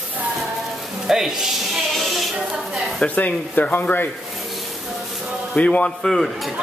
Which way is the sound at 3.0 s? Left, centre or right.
Left.